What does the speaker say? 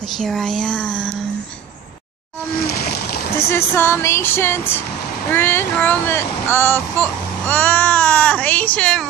But here I am. This is some ancient Roman, ancient.